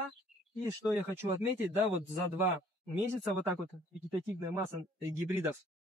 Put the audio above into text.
И что я хочу отметить, да, вот за 2 месяца вот так вот вегетативная масса гибридов.